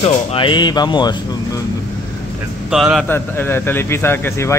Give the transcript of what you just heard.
Ahí vamos, toda la telepizza que se iba.